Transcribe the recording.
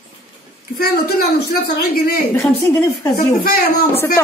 كفاية النوتيلا أنا مشتريها ب 70 جنيه. ب 50 جنيه في كازيون. طب كفاية يا ماما، كفاية.